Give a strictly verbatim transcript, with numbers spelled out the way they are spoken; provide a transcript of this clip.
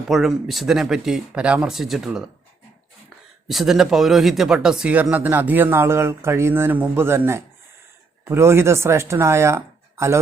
പലപ്പോഴും വിശുദ്ധനെ പറ്റി പരാമർശിച്ചിട്ടുള്ളത്. വിശുദ്ധന്റെ പൗരോഹിത്യ പട്ട സ്വീകരണത്തിന് അധികം നാളുകൾ കഴിയുന്നതിന് മുമ്പ് തന്നെ പുരോഹിത ശ്രേഷ്ഠനായ അലോ.